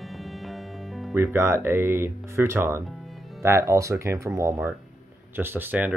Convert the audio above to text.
We've got a futon that also came from Walmart. Just a standard.